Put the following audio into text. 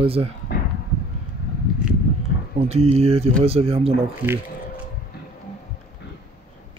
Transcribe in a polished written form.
Häuser. Und die Häuser, die haben dann auch hier.